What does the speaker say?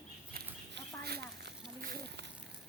Papaya, maliit.